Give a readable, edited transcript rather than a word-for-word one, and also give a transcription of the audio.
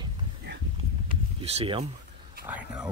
Yeah. You see them? I know.